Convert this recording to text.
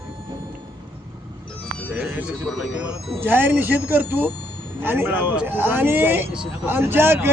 जाहीर निषेध करतो आणि आमच्या.